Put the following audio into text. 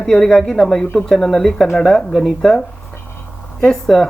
ಅವರಿಗಾಗಿ ನಮ್ಮ ಯೂಟ್ಯೂಬ್ ಚಾನಲ್ನಲ್ಲಿ ಕನ್ನಡ, ಗಣಿತ, ಎಸ್.